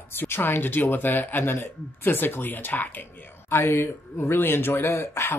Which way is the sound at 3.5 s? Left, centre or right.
Left.